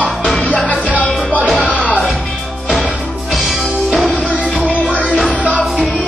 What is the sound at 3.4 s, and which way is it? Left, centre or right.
Music, centre.